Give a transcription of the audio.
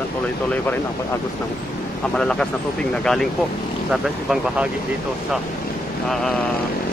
Tuloy-tuloy pa rin ang pag-agos ng malalakas na tubig na galing po sa ibang bahagi dito sa